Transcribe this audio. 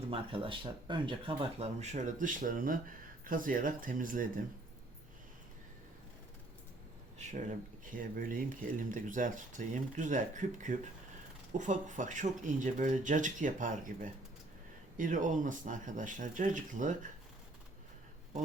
Arkadaşlar, önce kabaklarımı şöyle dışlarını kazıyarak temizledim. Şöyle ikiye böleyim ki elimde güzel tutayım. Güzel küp küp, ufak ufak, çok ince, böyle cacık yapar gibi. İri olmasın arkadaşlar. Cacıklık.